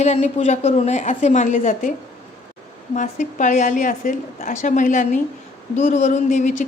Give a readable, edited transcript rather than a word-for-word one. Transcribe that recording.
महिलांनी पूजा करू नये असे मानले जाते. मासिक पाळी आली असेल तर अशा महिलांनी दूरवरून देवीची.